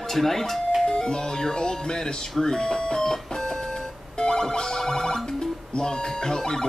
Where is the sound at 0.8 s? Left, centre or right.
Left.